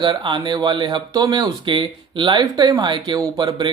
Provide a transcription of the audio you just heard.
अगर आने वाले हफ्तों में उसके life time high के ऊपर ब्रेक।